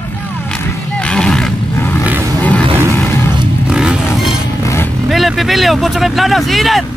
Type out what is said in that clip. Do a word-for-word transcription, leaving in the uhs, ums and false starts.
Philip Pibilio, Butcho kay Planas, Eden.